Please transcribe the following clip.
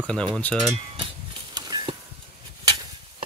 On that one side.